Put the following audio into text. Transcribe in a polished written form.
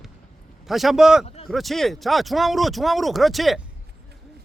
다시 한번. 그렇지. 자, 중앙으로, 중앙으로. 그렇지.